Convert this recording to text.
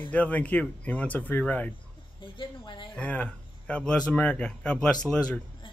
He's definitely cute. He wants a free ride. He's getting one, ain't he? Yeah. God bless America. God bless the lizard.